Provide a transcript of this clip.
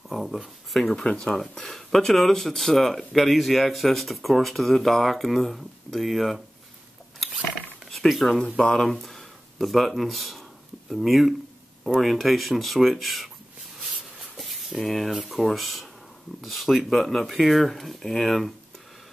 All the fingerprints on it. But you notice it's got easy access, of course, to the dock and the speaker on the bottom, the buttons, the mute orientation switch, and of course the sleep button up here, and